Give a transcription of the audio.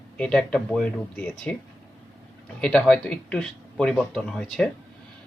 এটা একটা বইয়ের রূপ দিয়েছি। এটা হয়তো একটু পরিবর্তন হয়েছে।